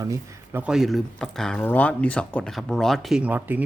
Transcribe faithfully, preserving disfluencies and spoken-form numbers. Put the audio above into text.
นี้แล้วก็อย่าลืมปากการอดินสอกดนะครับ rotting rotting.